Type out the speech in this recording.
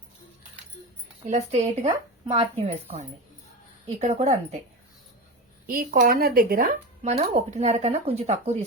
ఇలా స్ట్రేట్గా మార్కింగ్ వేసుకోండి. ఇక్కడ కూడా అంతే. ఈ కార్నర్ దగ్గర మనం 1.5 కన్నా కొంచెం తక్కువ.